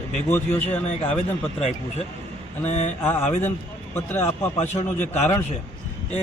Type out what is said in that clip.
ભેગો થયો છે અને એક આવેદનપત્ર આપ્યું છે. અને આ આવેદનપત્ર આપવા પાછળનું જે કારણ છે એ